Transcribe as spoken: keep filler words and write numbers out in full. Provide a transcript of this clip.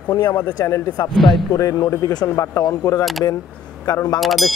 এখনই আমাদের চ্যানেলটি সাবস্ক্রাইব করে নোটিফিকেশন বারটা অন করে রাখবেন, কারণ বাংলাদেশ।